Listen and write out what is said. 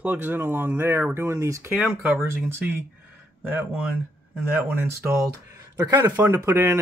Plugs in along there. We're doing these cam covers. You can see that one and that one installed. They're kind of fun to put in.